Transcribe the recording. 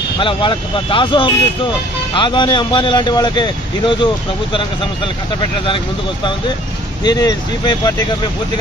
మళ్ళీ వాళ్ళకి దాసోహం చేస్తూ ఆదాని, అంబానీ లాంటి వాళ్ళకి ఈరోజు ప్రభుత్వ రంగ సంస్థలు కట్టబెట్టడానికి ముందుకు వస్తూ ఉంది. దీన్ని సిపిఐ పార్టీగా మేము పూర్తిగా.